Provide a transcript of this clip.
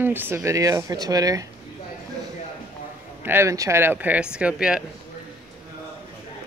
Just a video for Twitter. I haven't tried out Periscope yet.